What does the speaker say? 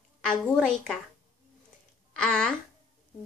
Agurayka. A.